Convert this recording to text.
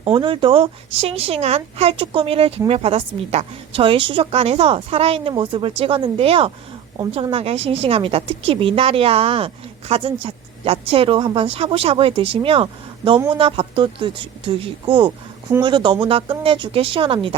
오늘도 싱싱한 할쭈꾸미를 경매받았습니다. 저희 수족관에서 살아있는 모습을 찍었는데요. 엄청나게 싱싱합니다. 특히 미나리랑 갖은 야채로 한번 샤브샤브해 드시면 너무나 밥도 드시고 국물도 너무나 끝내주게 시원합니다.